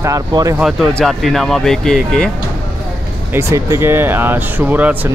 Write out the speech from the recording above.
তারপরে হয়তো যাত্রী নামাবে একে একে। এই সাইড থেকে শুভরাজ।